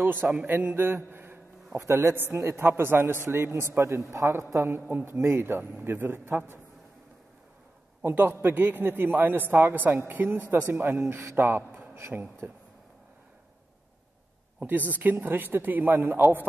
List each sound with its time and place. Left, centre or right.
0.0 s a man's voice: right
1.8 s a man's voice: right
2.1 s a man's voice: right
2.4 s a man's voice: right
2.7 s a man's voice: right
3.6 s a man's voice: right
8.0 s a man's voice: right
11.3 s a man's voice: right
14.6 s a man's voice: right